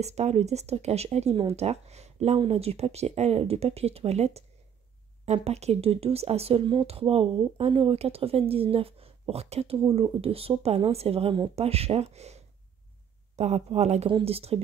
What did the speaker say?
Par le déstockage alimentaire. Là, on a du papier toilette, un paquet de 12 à seulement 3 euros, 1,99 € pour 4 rouleaux de sopalin, c'est vraiment pas cher par rapport à la grande distribution.